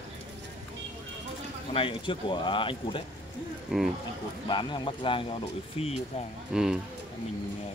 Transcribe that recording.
Con này trước của anh Cụt đấy. Ừ. Anh Cụt bán sang Bắc Giang cho đội Phi Bắc Giang. Ừ. Mình.